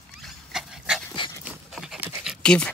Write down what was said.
Give.